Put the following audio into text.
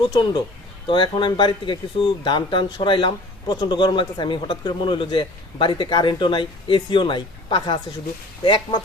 প্রচণ্ড। তো এখন আমি বাড়ির থেকে কিছু ধান টান সরাইলাম, প্রচণ্ড গরম লাগতেছে। আমি হঠাৎ করে মনে হলো যে বাড়িতে কারেন্টও নাই, এসিও নাই, পাখা আছে শুধু। তো একমাত্র।